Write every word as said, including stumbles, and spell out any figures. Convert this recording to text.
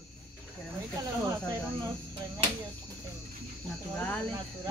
Ahorita le vamos a hacer unos remedios naturales. Naturales.